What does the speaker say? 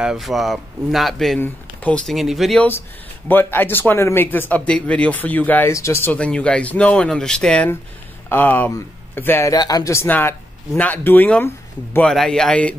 Have not been posting any videos, but I just wanted to make this update video for you guys, just so then you guys know and understand that I'm just not doing them, but I